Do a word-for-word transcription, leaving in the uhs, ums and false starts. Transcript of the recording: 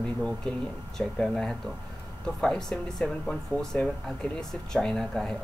भी लोगों के लिए चेक करना है तो तो पाँच सौ सतहत्तर पॉइंट चार सात अकेले सिर्फ चाइना का है।